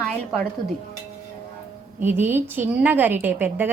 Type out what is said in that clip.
Oil పడుతుంది. ఇది చిన్న గరిటె, పెద్ద.